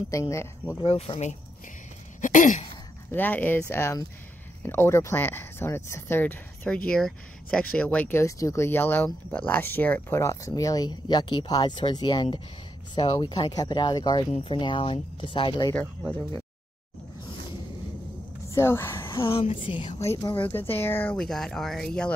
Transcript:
Something that will grow for me. That is an older plant. It's on its third year. It's actually a white ghost Douglah yellow, but last year it put off some really yucky pods towards the end. So we kind of kept it out of the garden for now and decide later whether we're... So, let's see, white Moruga there. We got our yellow.